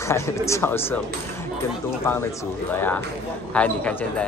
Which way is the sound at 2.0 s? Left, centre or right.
Centre.